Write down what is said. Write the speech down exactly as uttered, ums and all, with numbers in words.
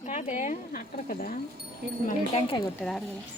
కాదే, అక్కడ కదా మనం టెంకాయ కొట్టారు ఆడ కదా.